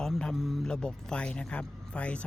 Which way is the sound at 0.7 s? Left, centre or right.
Centre.